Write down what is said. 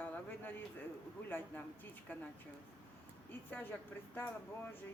Видно, гулять нам, тічка почалась. І ця ж як пристала, боже.